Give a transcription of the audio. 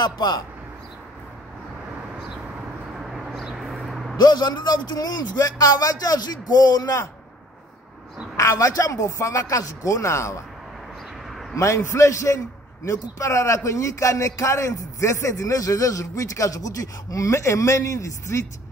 Apa ndo zvandoda kuti munzwe, havachazvigona, havachambofa vakazvigona ava. Mainflation nekuparara kwenyika necurrency dzese dzine zvese zviri kuitika, zvekuti a man in the street.